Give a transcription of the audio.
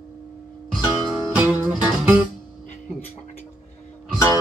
Fuck.